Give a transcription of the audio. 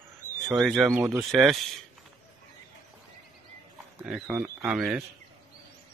সরিষা মধু শেষ, এখন আমের।